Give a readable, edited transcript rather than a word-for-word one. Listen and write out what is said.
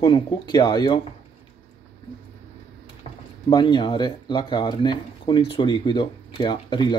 Con un cucchiaio bagnare la carne con il suo liquido che ha rilasciato.